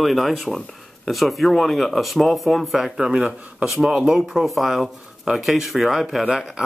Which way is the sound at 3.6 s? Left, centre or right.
Centre.